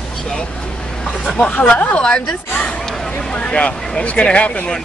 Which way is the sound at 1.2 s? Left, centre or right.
Centre.